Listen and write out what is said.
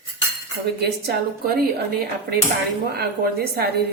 હવે ગેસ ચાલુ કરી અને આપણે પાણીમાં આ ગોળને સારી